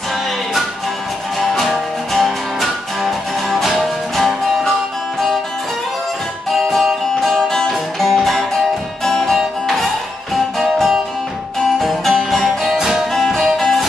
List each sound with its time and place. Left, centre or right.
1.4 s music: centre
6.7 s music: centre
13.1 s music: centre